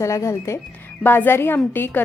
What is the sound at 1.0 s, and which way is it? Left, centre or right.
A woman's voice, left.